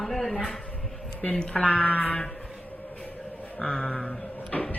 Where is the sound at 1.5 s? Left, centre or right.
Left.